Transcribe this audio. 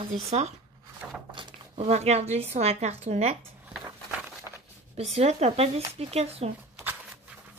Regardez ça. On va regarder sur la cartonnette. Parce que là, t'as pas d'explication.